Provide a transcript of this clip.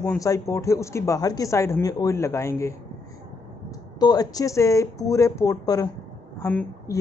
Bonsai pot है उसकी बाहर की साइड हम ये ऑयल लगाएंगे। तो अच्छे से पूरे पॉट पर हम ये।